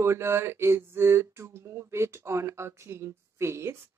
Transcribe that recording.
Roller is to move it on a clean face.